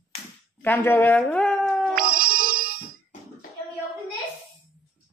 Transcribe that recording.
Come, Joel. Ah. Can we open this?